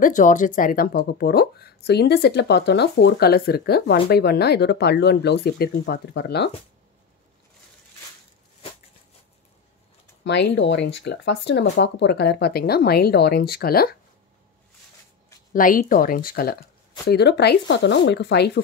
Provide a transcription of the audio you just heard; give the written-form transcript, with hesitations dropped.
Georgette saree தான் பார்க்க போகிறோம். ஸோ இந்த செட்டில் பார்த்தோன்னா 4 கலர்ஸ் இருக்குது. ஒன் பை ஒன்னாக இதோட பல்லு அண்ட் ப்ளவுஸ் எப்படி இருக்குன்னு பார்த்துட்டு வரலாம். Mild orange colour. First நம்ம பார்க்க போகிற கலர் பார்த்தீங்கன்னா mild orange colour, light orange colour. So இதோட ப்ரைஸ் பார்த்தோன்னா உங்களுக்கு 550.